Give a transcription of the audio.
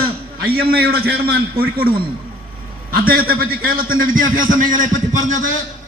IMAയുടെ chairman Kozhikode വന്നു. അദ്ദേഹത്തെ പറ്റി, കേരളത്തിന്റെ വിദ്യാഭ്യാസ മേഖലയെ പറ്റി പറഞ്ഞത്,